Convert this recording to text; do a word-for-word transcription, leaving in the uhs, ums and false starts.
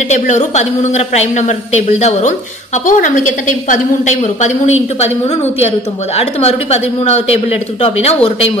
Table வரும்? பதிமூணுங்கிற prime number table தான் வரும். அப்போ நம்மளுக்கு எத்தனை டைம்? பதிமூணு டைம் வரும். பதிமூணு இன்ட்டு பதிமூணு நூத்தி அறுபத்தொன்பது. அடுத்து மறுபடியும் பதிமூணாவது டேபிள் எடுத்துக்கிட்டோம் அப்படின்னா ஒரு டைம்.